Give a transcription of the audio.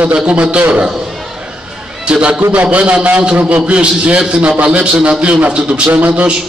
Τα ακούμε τώρα. Και τα ακούμε από έναν άνθρωπο ο οποίος είχε έρθει να παλέψει εναντίον αυτού του ψέματος.